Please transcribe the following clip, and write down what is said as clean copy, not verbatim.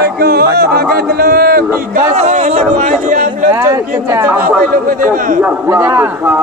भगत लोग टीका लगवा लिया आप लोग, चौकी पर आप लोग को देवा।